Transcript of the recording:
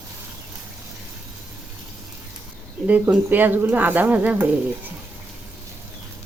দেখুন পেঁয়াজগুলো আধা ভাজা হয়ে গেছে।